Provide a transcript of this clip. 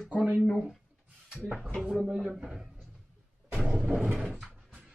Kun en nu. En cola med hjem.